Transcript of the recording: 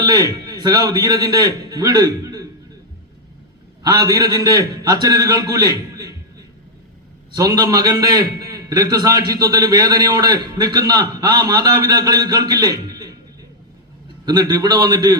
അല്ലേ സഖാവ് ധീരജിന്റെ വീട്? ആ ധീരജിന്റെ അച്ഛനിത് കേൾക്കൂലേ? സ്വന്തം മകന്റെ രക്തസാക്ഷിത്വത്തിൽ വേദനയോടെ നിൽക്കുന്ന ആ മാതാപിതാക്കൾ ഇത് കേൾക്കില്ലേ? എന്നിട്ട് ഇവിടെ വന്നിട്ട്